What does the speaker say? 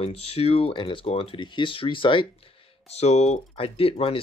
2, and let's go on to the history side. So I did run this.